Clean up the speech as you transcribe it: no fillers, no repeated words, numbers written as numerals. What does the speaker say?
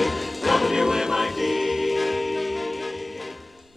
WMID.